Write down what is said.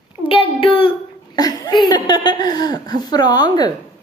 Gaggu. Frog.